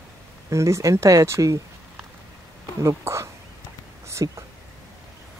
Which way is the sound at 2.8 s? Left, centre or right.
Right.